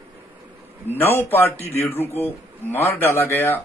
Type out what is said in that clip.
9 party लीडरों को मार डाला गया।